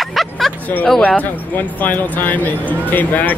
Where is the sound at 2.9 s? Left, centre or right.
Left.